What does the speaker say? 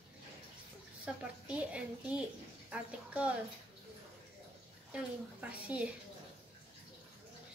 Seperti ND artikel yang Ibu kasih.